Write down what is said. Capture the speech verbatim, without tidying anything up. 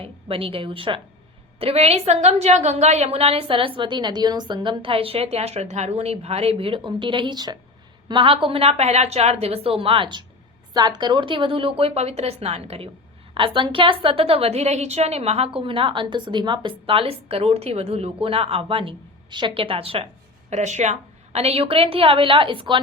બની ગયું છે. ત્રિવેણી સંગમ, જ્યાં ગંગા, યમુના અને સરસ્વતી નદીઓનું સંગમ થાય છે, ત્યાં શ્રદ્ધાળુઓની ભારે ભીડ ઉમટી રહી છે. મહાકુંભના પહેલા ચાર દિવસોમાં જ સાત કરોડથી વધુ લોકોએ પવિત્ર સ્નાન કર્યું. આ સંખ્યા સતત વધી રહી છે અને મહાકુંભના અંત સુધીમાં પિસ્તાલીસ કરોડથી વધુ લોકોના આવવાની શક્યતા છે. રશિયા અને યુક્રેનથી આવેલા ઇસ્કોન.